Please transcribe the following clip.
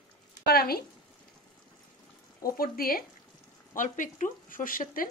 এবার আমি ওপর দিয়ে অল্প একটু সর্ষের তেল।